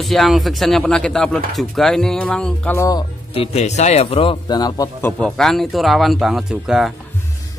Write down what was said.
Yang Vixion yang pernah kita upload juga ini memang kalau di desa ya bro, dan knalpot bobokan itu rawan banget juga.